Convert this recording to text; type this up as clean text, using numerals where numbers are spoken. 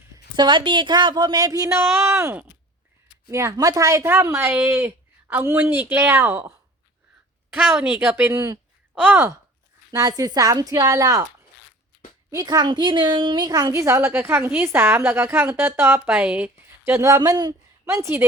สวัสดีค่ะพ่อแม่พี่น้อง เนี่ยมาถ่ายทำไอ้ องุ่นอีกแล้ว ข้าวนี่ก็เป็น โอ้ น่าสิสามเทื่อแล้ว มีครั้งที่หนึ่งมีครั้งที่สองแล้วก็ครั้งที่สามแล้วก็ครั้งต่อๆไป จนว่ามันสิได้